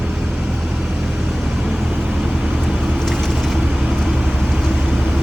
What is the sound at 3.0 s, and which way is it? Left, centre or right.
Vehicle, centre.